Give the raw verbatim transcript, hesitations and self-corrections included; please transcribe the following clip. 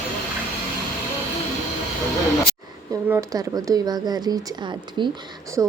ನೀವು ನೋಡ್ತಾ ಇರ್ಬೋದು, ಇವಾಗ ರೀಚ್ ಆದ್ವಿ. ಸೊ.